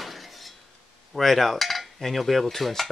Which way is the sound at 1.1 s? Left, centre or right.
Centre.